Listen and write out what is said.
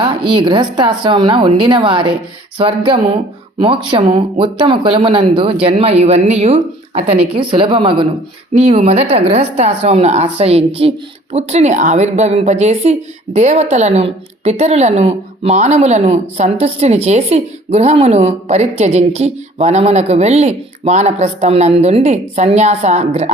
ఈ గృహస్థాశ్రమమున ఉండినవారే. స్వర్గము, మోక్షము, ఉత్తమ కులమునందు జన్మ ఇవన్నీయు అతనికి సులభమగును. నీవు మొదట గృహస్థాశ్రమమును ఆశ్రయించి పుత్రుని ఆవిర్భవింపజేసి దేవతలను, పితరులను, మానవులను సంతుష్టిని చేసి గృహమును పరిత్యజించి వనమునకు వెళ్ళి వానప్రస్థం నందుండి సన్యాస.